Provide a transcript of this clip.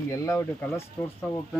ಎಲ್ಲ ಕಲರ್ಸ್ ತೋರಿಸ್ತಾ ಹೋಗ್ತಾನೆ.